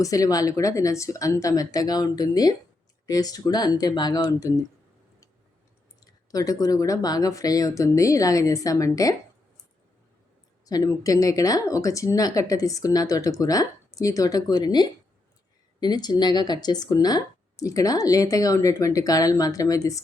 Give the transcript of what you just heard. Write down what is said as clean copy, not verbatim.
ముసలి వాళ్ళు కూడా తినచ్చు, అంత మెత్తగా ఉంటుంది. టేస్ట్ కూడా అంతే బాగా ఉంటుంది. తోటకూర కూడా బాగా ఫ్రై అవుతుంది ఇలాగ చేసామంటే. అండ్ ముఖ్యంగా ఇక్కడ ఒక చిన్న కట్ట తీసుకున్న తోటకూర. ఈ తోటకూరని నేను చిన్నగా కట్ చేసుకున్న. ఇక్కడ లేతగా ఉండేటువంటి కాడలు మాత్రమే.